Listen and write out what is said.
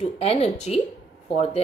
to energy for their